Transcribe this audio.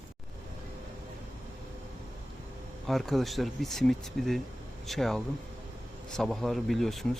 Arkadaşlar, bir simit bir de çay aldım. Sabahları biliyorsunuz.